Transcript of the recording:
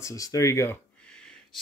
There you go.